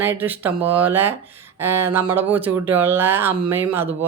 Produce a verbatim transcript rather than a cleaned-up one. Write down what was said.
ആയിട്ട് ഇഷ്ടംപോലെ നമ്മുടെ പൂച്ചക്കുട്ടികളുടെ അമ്മയും അതുപോലെ.